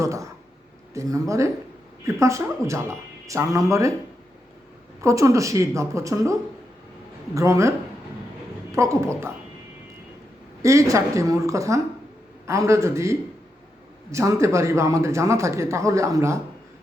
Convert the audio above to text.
3 নম্বরে পিপাসা ও জ্বালা, 4 নম্বরে প্রচণ্ড শীত বা প্রচণ্ড গরমের প্রকোপতা। এই চারটি মূল কথা আমরা যদি জানতে পারি বা আমাদের জানা থাকে, তাহলে আমরা